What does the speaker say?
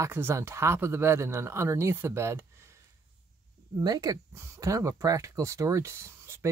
Boxes on top of the bed and then underneath the bed make it kind of a practical storage space.